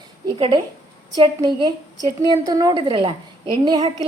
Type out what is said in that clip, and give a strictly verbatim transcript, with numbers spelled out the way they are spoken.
ಈ ಕಡೆ ಚಟ್ನಿಗೆ, ಚಟ್ನಿ ಅಂತೂ ನೋಡಿದ್ರಲ್ಲ, ಎಣ್ಣೆ ಹಾಕಿಲ್ಲ.